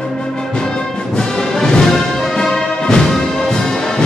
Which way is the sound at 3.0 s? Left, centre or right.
Centre.